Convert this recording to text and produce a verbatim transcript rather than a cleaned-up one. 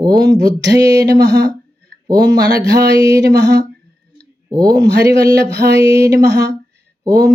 ఓం బుద్ధయే నమః. ఓం అనఘాయై నమః. ఓం హరివల్లభాయై నమః. ఓం.